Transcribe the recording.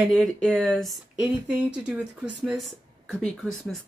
And it is anything to do with Christmas. Could be Christmas.